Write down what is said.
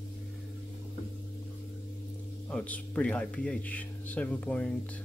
Oh, it's pretty high pH, 7.